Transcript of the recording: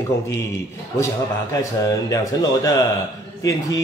空地，我想要把它盖成2层楼的电梯。